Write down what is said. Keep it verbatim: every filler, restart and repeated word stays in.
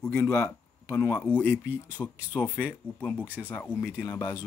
Ou gen dwa pandan ou epi sa w fè, ou pran boksè sa ou mete l anba.